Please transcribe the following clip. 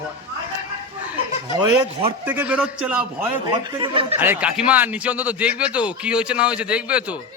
ভয়ে ঘর থেকে বেরোচ্ছে না, ভয়ে ঘর থেকে বেরোচ্ছে। আরে কাকিমা, নিচে অন্তত দেখবে তো কি হয়েছে না হয়েছে, দেখবে তো।